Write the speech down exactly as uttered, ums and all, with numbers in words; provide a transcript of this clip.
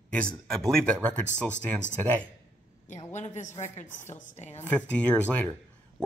Is I believe that record still stands today. Yeah, one of his records still stands. fifty years later.